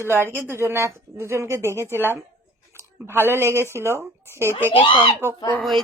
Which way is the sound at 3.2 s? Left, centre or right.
Right.